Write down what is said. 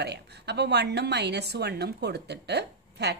പറയാം. അപ്പോൾ 1ഉം -1ഉം കൊടുത്തിട്ട്.